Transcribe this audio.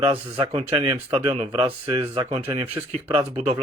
Wraz z zakończeniem stadionu, wraz z zakończeniem wszystkich prac budowlanych.